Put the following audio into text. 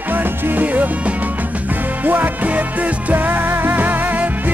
One tear. Why can't this time?